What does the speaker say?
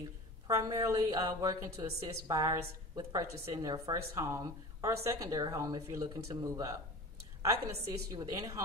Primarily working to assist buyers with purchasing their first home or a secondary home if you're looking to move up. I can assist you with any home.